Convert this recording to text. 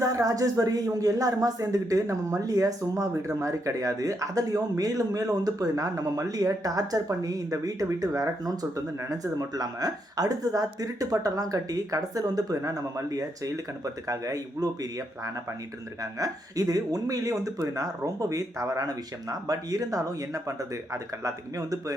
ராஜேஸ்வரி இவங்க எல்லாருமா சேர்ந்துக்கிட்டு நம்ம மல்லியை சும்மா விடுற மாதிரி கிடையாது. அதுலயும் மேலும் மேலும் வந்து போயினா நம்ம மல்லியை டார்ச்சர் பண்ணி இந்த வீட்டை விட்டு விரட்டணும்னு சொல்லிட்டு வந்து நினைச்சது மட்டும் இல்லாம அடுத்ததா திருட்டு பட்டெல்லாம் கட்டி கடைசியில் வந்து போயினா நம்ம மல்லியை ஜெயிலுக்கு அனுப்புறதுக்காக இவ்வளோ பெரிய பிளானை பண்ணிட்டு இருந்திருக்காங்க. இது உண்மையிலேயே வந்து போயினா ரொம்பவே தவறான விஷயம் தான். பட் இருந்தாலும் என்ன பண்றது, அதுக்கு எல்லாத்துக்குமே வந்து.